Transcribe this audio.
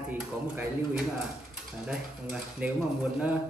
Thì có một cái lưu ý là ở đây mọi người, nếu mà muốn.